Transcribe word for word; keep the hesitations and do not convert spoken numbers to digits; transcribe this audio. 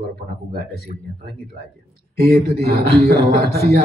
Walaupun aku nggak ada scene-nya, paling itu aja. Itu dia, Bio. Siap.